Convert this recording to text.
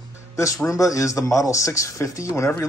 This Roomba is the model 650. Whenever you're